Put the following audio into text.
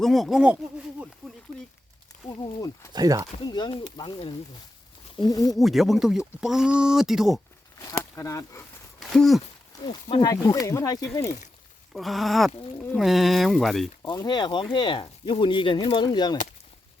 ละโงก ละโงก พู้น พู้น พู้นอีก พู้นอีก พู้น พู้น พู้น ใส่ด่า เหลืองๆ อยู่บังอันนั้นอยู่ อู้ อู้ อู้ เดี๋ยวเบิ่งตัวอยู่ ปื๊ด ติโถ คักขนาด โอ้ มาถ่ายคลิปได้นี่ มาถ่ายคลิปได้นี่ ปาด แม่มึงว่าดิ ของแท้ ของแท้ อยู่พู้นอีกนั่น เห็นบ่เหลืองๆ น่ะ